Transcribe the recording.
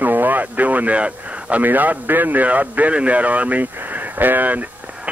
lot doing that. I mean, I've been there. I've been in that army, and